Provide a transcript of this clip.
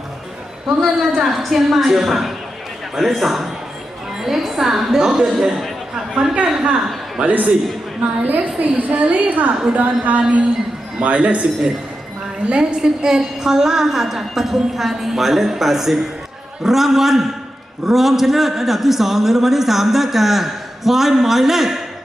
พวงเงินมาจากเชียงใหม่ เชียงใหม่หมายเลข3 หมายเลข3เดือน น้องเดือนเพ็ญ ค่ะขอนแก่นค่ะ หมายเลข4 หมายเลข4เชอรี่ค่ะ อุดรธานี หมายเลข11 หมายเลข11พอลล่าค่ะจากปทุมธานี หมายเลข80 รางวัลรองชนะเลิศอันดับที่ 2 หรือรางวัลที่ 3 ได้แก่ ควายหมายเลข